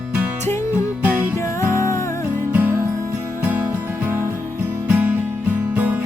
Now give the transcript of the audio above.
ทิ้งมันไปได้เลย